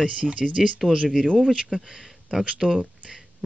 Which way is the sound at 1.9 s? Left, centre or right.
Centre.